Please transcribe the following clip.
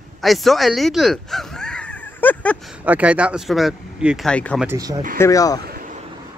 I saw a Lidl. Okay, that was from a UK comedy show. Here we are.